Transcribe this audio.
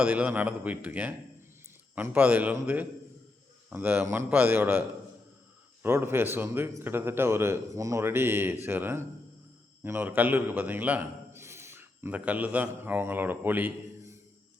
பாதையில் தான் நடந்து போயிட்டுருக்கேன். மண்பாதையிலேருந்து அந்த மண்பாதையோட ரோடு ஃபேஸ் வந்து கிட்டத்தட்ட ஒரு 300 அடி சேரும். இங்கே ஒரு கல் இருக்குது பார்த்தீங்களா? இந்த கல் தான் அவங்களோட பொலி.